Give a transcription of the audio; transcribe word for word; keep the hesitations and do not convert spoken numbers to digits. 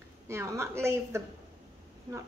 Now I might leave the, not